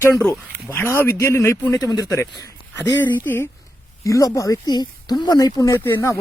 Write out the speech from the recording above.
ಪ್ರಚಂಡರು, ಬಹಳ ವಿದ್ಯೆಯಲ್ಲಿ ನೈಪುಣ್ಯತೆ ಹೊಂದಿರ್ತಾರೆ. ಅದೇ ರೀತಿ ಇಲ್ಲೊಬ್ಬ ವ್ಯಕ್ತಿ ತುಂಬಾ ನೈಪುಣ್ಯತೆಯನ್ನ.